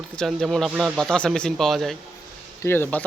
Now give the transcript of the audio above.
করতে চান, যেমন আপনার বাতাসা মেশিন পাওয়া যায়, ঠিক আছে।